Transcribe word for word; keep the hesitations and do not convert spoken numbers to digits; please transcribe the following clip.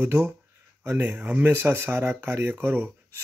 વધો અને હંમેશા સારા કાર્ય કરો.